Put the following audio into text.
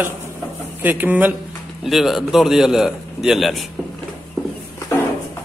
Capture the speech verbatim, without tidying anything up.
كيكمل الدور ديال ديال العلف.